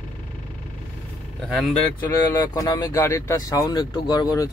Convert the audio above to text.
Hand brake চলে গেল। এখন আমি গাড়িটার সাউন্ড একটু গড়বড় হচ্ছে।